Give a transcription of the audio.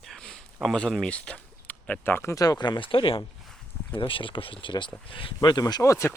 Amazon Mist. Так, ну це окрема історія. Я ще розкажу щось інтересне. Бо я думаєш, о, це.